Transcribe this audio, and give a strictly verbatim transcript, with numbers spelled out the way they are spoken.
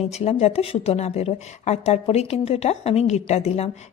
নিয়েছিলাম যাতে সুতো না বেরোয়। আর তারপরেই কিন্তু এটা আমি গিটটা দিলাম।